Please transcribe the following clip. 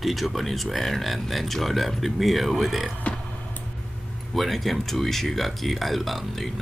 Japanese ware and enjoyed every meal with it. When I came to Ishigaki Island in